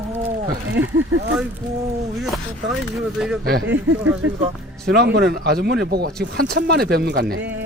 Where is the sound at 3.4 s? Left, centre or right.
Right.